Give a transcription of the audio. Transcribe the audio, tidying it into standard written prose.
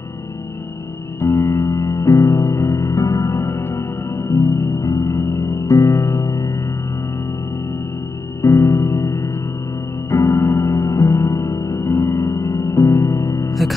The